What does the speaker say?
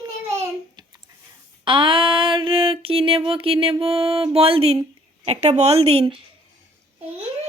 নেবেন? আর কি নেব, কি নেব? বল দিন, একটা বল দিন।